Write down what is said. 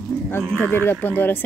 As brincadeiras da Pandora.